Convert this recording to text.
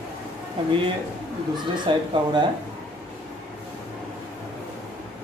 अभी ये दूसरे साइड का हो रहा है।